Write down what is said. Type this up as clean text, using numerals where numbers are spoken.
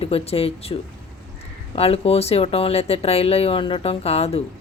వచ్చేయచ్చు. వాళ్ళు కోసి ఇవ్వటం లేకపోతే ట్రైల్లో వండటం కాదు.